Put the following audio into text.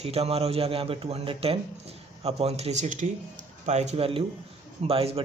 Theta हमारा हो जाएगा यहाँ पे 210 अपॉन 360, पाई की वैल्यू 22।